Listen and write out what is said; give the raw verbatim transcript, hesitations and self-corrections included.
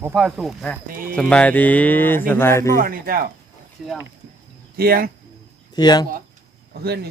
บ่พาสูบนะ สบายดีสบายดี นี่เจ้า เที่ยง เที่ยง เที่ยง เพื่อน.